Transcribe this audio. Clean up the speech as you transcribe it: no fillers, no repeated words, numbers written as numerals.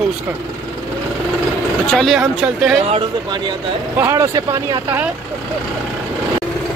उसका। तो चलिए हम चलते हैं। पहाड़ों से पानी आता है, पहाड़ों से पानी आता है।